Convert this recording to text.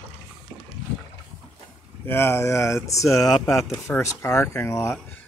Yeah, it's up at the first parking lot.